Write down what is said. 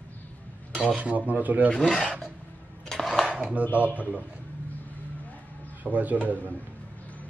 খাওয়ার সময় আপনারা চলে আসবেন, আপনাদের দাওয়াত থাকলো, সবাই চলে আসবেন।